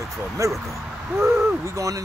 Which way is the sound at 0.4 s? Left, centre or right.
Right.